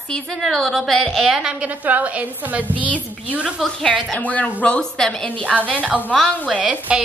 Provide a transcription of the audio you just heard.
Season it a little bit, and I'm gonna throw in some of these beautiful carrots, and we're gonna roast them in the oven along with a